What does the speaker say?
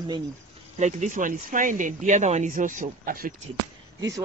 Many. Like this one is fine, then the other one is also affected. This one.